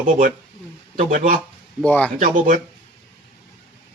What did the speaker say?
บ่เบิด เจ้าเบิดบ่ บ่ ของเจ้าบ่เบิด